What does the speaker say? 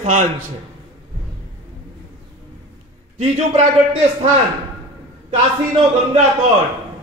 સ્થાન છે. ત્રીજું પ્રાગટ્ય સ્થાન કાશીનો ગંગા તટ.